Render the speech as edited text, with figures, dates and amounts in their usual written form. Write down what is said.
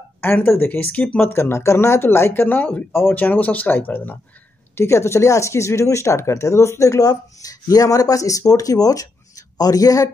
And तक देखें, skip मत करना। करना है तो लाइक करना और चैनल को सब्सक्राइब कर देना, ठीक है। तो चलिए आज की इस वीडियो को स्टार्ट करते हैं। तो दोस्तों देख लो आप, ये हमारे पास स्पोर्ट की वॉच और ये है।